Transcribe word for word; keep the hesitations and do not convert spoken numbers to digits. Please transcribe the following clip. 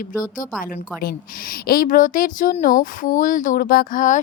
ব্রত পালন করেন। এই ব্রতের জন্য ফুল, দূর্বাঘাস।